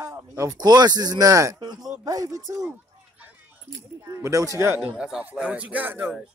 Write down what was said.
Of course it's not. Little baby too. But that what you got though. That's our flag. That what you got though.